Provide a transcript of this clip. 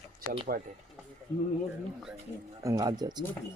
చల్పాటి.